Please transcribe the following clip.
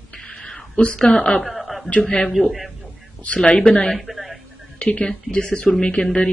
उसका आप जो है वो सिलाई बनाएं, ठीक है, जैसे सुरमे के अंदर।